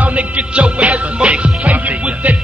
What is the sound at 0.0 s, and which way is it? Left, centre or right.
Music, right.